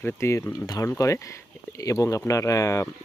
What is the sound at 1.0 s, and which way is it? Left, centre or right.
Speech, left.